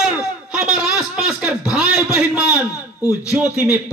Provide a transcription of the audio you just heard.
हमारा आसपास कर भाई बहन मान वो ज्योति में।